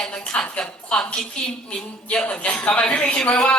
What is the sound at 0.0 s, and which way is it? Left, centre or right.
Music, left.